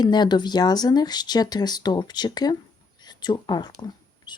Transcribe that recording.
Недов'язаних ще 3 стовпчики в цю арку.